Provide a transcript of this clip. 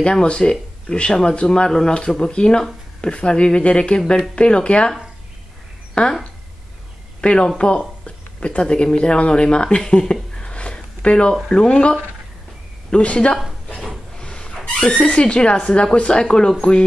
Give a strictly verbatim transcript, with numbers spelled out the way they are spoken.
Vediamo se riusciamo a zoomarlo un altro pochino per farvi vedere che bel pelo che ha. Eh? Pelo un po', aspettate che mi tremano le mani. Pelo lungo, lucido. E se si girasse da questo, eccolo qui.